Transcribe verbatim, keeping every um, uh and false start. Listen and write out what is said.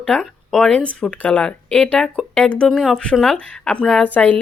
Orange food colour. এটা একদমই optional, আপনারা চাইলে।